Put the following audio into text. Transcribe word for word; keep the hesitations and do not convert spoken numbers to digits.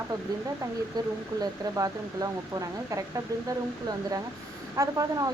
அப்போ பிருந்தா தங்கியிருக்க ரூம்குள்ளே இருக்கிற பாத்ரூம்குள்ளே அவங்க போகிறாங்க. கரெக்டாக பிருந்தா ரூம்குள்ளே வந்துடுறாங்க. அதை பார்த்து நான்.